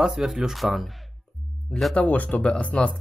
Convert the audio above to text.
С вертлюжками. Для того, чтобы оснастка